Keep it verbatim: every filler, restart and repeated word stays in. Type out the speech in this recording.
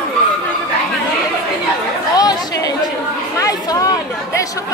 Ô, gente, mas olha, deixa eu